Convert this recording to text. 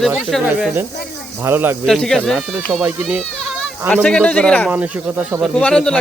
শুনেন, ভালো লাগবে। ঠিক আছে। আসলে সবাইকে নিয়ে আনন্দ করার মানসিকতা সবার খুব আনন্দ।